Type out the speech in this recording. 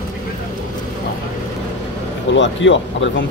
Enrolou aqui, ó. Agora vamos